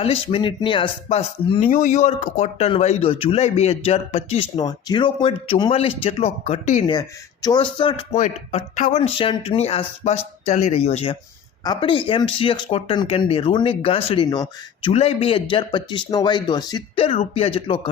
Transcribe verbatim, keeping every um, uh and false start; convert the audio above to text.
ચાલીસ મિનિટની આસપાસ New York cotton વાયદો જુલાઈ બે હજાર પચીસનો ઝીરો પોઈન્ટ ચુમ્માલીસ જેટલો ઘટીને ચોસઠ પોઈન્ટ અઠ્ઠાવન સેન્ટની આસપાસ ચાલી રહ્યો છે. આપણી MCX cotton candy રૂની ગાંસડીનો જુલાઈ બે હજાર પચીસનો વાયદો સિત્તેર રૂપિયા જેટલો.